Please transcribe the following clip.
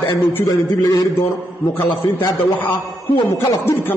Aan mawjuud ahayn dib laga heli doono, mukalafiinta hadda wax ah, kuwa mukalaf dibka.